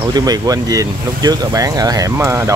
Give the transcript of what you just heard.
Hủ tiếu mì của anh Diền lúc trước là bán ở hẻm.